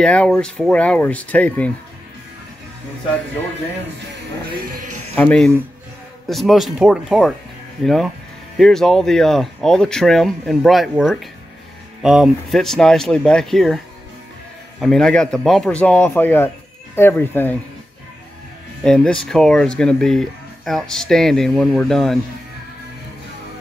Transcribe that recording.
Hours, 4 hours taping. Inside the door jamb. I mean, this is the most important part, you know. Here's all the trim and bright work. Fits nicely back here. I mean, I got the bumpers off, I got everything. And this car is going to be outstanding when we're done.